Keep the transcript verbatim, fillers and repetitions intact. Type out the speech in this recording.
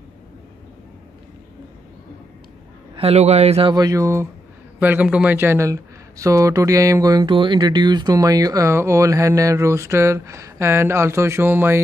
Hello guys, how are you? Welcome to my channel. So today I am going to introduce to my uh, all hen and rooster and also show my.